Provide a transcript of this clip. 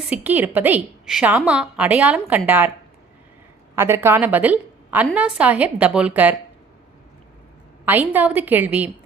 சிக்கியிருப்பதை ஷாமா அடையாளம் கண்டார்? அதற்கான பதில் அண்ணா சாஹேப் தபோல்கர். ஐந்தாவது கேள்வி.